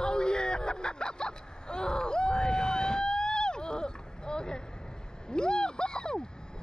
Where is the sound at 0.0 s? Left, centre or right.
Left.